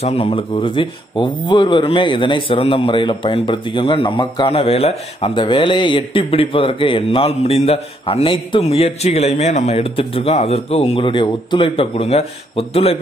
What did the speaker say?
நம்மளுக்கு உறுதி. ஒவ்வொருவருமே இதனை சிறந்த முறையில் பயன்படுத்திக்கோங்க. நமக்கான வேலை, அந்த வேலையை எட்டி பிடிப்பதற்கு என்னால் முடிந்த அனைத்து முயற்சிகளையுமே நம்ம எடுத்துட்டு இருக்கோம். அதற்கு உங்களுடைய ஒத்துழைப்பை கொடுங்க. ஒத்துழைப்பை.